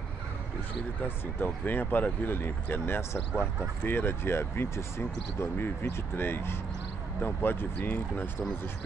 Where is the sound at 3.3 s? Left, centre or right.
Centre.